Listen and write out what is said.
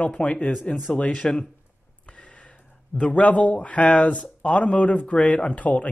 Point is insulation. The Revl has automotive grade, I'm told.